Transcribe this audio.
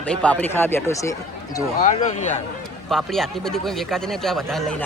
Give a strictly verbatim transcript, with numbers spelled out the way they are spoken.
ભાઈ પાપડી ખાવા બેઠો છે, જુઓ. પાપડી આટલી બધી કોઈ વેકાતી નહીં તો આ વધારે લઈને.